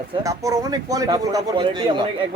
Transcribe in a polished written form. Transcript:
কাপড় অনেক কোয়ালিটিফুল কাপড় কিন্তু এগুলো। অনেক।